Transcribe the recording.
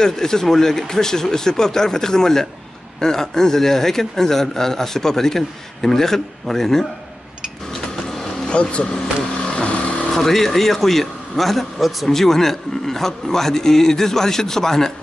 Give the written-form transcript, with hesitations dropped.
اسمه كيفاش ال soupape تعرفها تخدم ولا؟ انزل يا هيكل، انزل على ال soupape هذيك اللي من داخل، وريني هنا. حط صبع. خاطر هي قوية واحدة. نجيو هنا نحط واحد يدز، واحد يشد صبعه هنا.